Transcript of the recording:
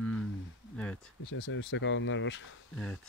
Evet. Geçen sene üstte kalanlar var. Evet.